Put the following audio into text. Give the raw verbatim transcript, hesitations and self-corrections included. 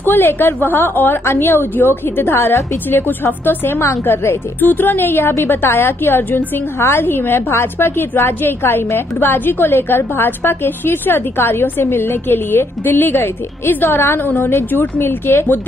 को लेकर वह और अन्य उद्योग हितधारक पिछले कुछ हफ्तों से मांग कर रहे थे। सूत्रों ने यह भी बताया कि अर्जुन सिंह हाल ही में भाजपा की राज्य इकाई में गुटबाजी को लेकर भाजपा के शीर्ष अधिकारियों से मिलने के लिए दिल्ली गए थे। इस दौरान उन्होंने जूट मिल के मुद्दे।